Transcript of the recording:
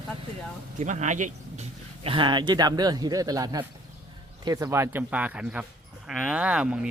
ตัดเสือ ที่มาหายายดำเด้อที่เด้อตลาดนัด เทศบาลจำปาขันครับ หมองนี้